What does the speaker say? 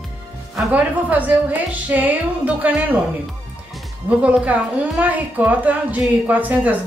Agora eu vou fazer o recheio do cannelloni. Vou colocar uma ricota de 400